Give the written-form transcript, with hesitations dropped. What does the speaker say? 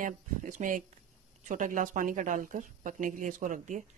अब इसमें एक छोटा गिलास पानी का डालकर पकने के लिए इसको रख दिए।